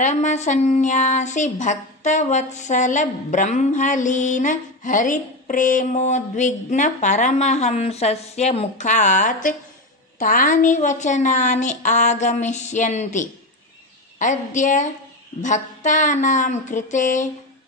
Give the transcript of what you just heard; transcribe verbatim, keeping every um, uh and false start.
परमसन्न्यासि भक्तवत्सल ब्रह्मलीन हरिप्रेमोद्विग्न परमहंसस्य मुखात् तानि वचनानि आगमिष्यन्ति। अद्य भक्तानां कृते।